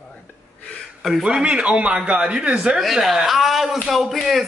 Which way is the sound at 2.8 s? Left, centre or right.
Centre.